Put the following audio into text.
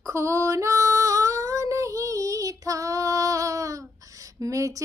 खोना नहीं था। मैं।